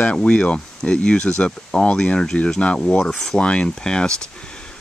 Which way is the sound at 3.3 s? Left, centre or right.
Left.